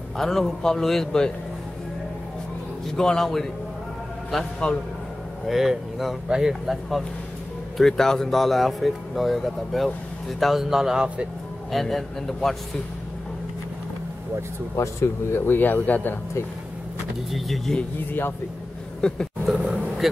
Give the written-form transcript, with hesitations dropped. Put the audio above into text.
I don't know who Pablo is, but just going on with it. Life of Pablo. Right here, you know. Right here, Life of Pablo. $3,000 outfit. No, you got that belt. $3,000 outfit. And the watch too. Watch too. Watch too. We got that on tape. Yeah. Yeezy outfit.